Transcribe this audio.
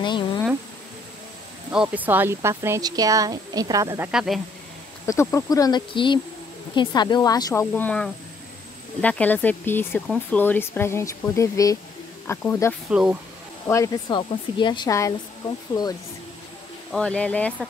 Nenhuma. Ó, pessoal, ali pra frente que é a entrada da caverna. Eu tô procurando aqui, quem sabe eu acho alguma daquelas epíceas com flores pra gente poder ver a cor da flor. Olha, pessoal, consegui achar elas com flores. Olha, ela é essa.